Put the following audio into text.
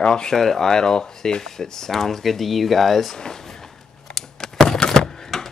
I'll shut it idle, see if it sounds good to you guys.